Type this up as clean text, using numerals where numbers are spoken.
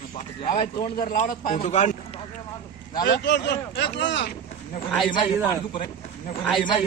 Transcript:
तोंड जर लावलं. फोटो काढ. आईचा.